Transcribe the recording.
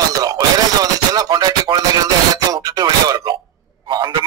வந்துடும். வைராக்கியம் வந்துச்சுன்னா பொண்டாட்டி குழந்தைகள் இருந்து எல்லாத்தையும் விட்டுட்டு வெளியே வரணும். அந்த.